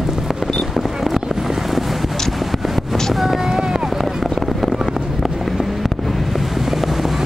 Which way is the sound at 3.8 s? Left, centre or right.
Centre.